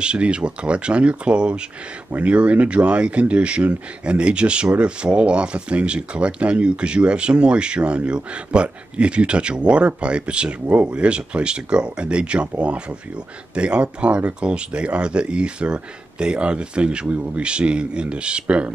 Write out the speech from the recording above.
Is what collects on your clothes when you're in a dry condition, and they just sort of fall off of things and collect on you because you have some moisture on you. But if you touch a water pipe, it says, whoa, there's a place to go, and they jump off of you. They are particles, they are the ether, they are the things we will be seeing in this experiment.